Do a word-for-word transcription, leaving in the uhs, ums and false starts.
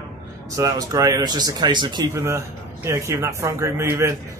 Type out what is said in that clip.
So that was great, and it was just a case of keeping the, you know, keeping that front group moving.